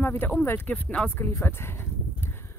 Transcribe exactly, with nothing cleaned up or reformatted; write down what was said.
Immer wieder Umweltgiften ausgeliefert.